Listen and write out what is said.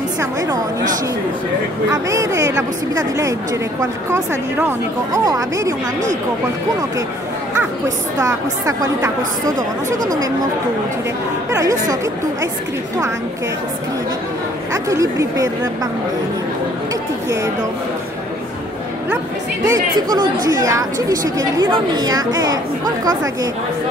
Siamo ironici, avere la possibilità di leggere qualcosa di ironico o avere un amico, qualcuno che ha questa qualità, questo dono, secondo me è molto utile. Però io so che tu hai scritto anche, scrivi anche libri per bambini e ti chiedo, la psicologia ci dice che l'ironia è un qualcosa che